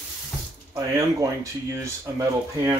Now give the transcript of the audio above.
I am going to use a metal pan.